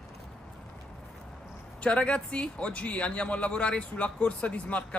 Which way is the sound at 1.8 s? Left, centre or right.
Centre.